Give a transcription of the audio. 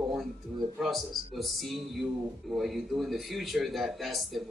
Going through the process. But seeing you, what you do in the future, that's the